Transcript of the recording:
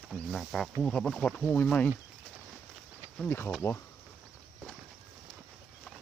นี่หน้าปากฮูครับ มันขวดฮูใหม่ๆ มันสิเข้าบ่